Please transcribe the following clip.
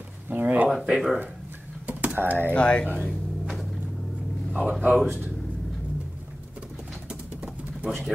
All right. All in favor? Aye. Aye. All opposed? Motion carries.